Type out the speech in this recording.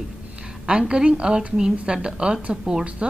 Anchoring earth means that the earth supports the